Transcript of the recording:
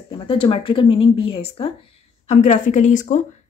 हैं, मतलब geometrical meaning भी है इसका। हम ग्राफिकली इसको।